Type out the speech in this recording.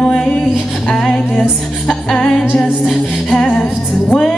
Way. I guess I just have to wait.